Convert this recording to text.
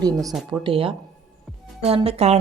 ഒന്ന് സപ്പോർട്ട് ചെയ്യുക. അതുകൊണ്ട്.